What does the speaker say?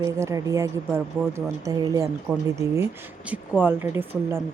ಬೇಗ ರೆಡಿಯಾಗಿ ಬರ್ಬೋದು ಅಂತ ಹೇಳಿ ಅಂದ್ಕೊಂಡಿದ್ದೀವಿ. ಚಿಕ್ಕು ಆಲ್ರೆಡಿ ಫುಲ್.